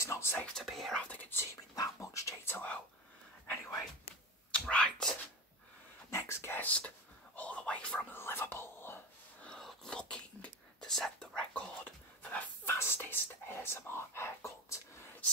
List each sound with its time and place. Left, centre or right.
0.0 s speech: left
0.5 s speech: centre
1.0 s speech: left
1.8 s speech: left
2.5 s speech: centre
4.5 s speech: centre
6.0 s speech: left; by 8.2 s centre
8.2 s speech: left
9.6 s whispering: centre
11.8 s dog: centre
12.7 s speech: left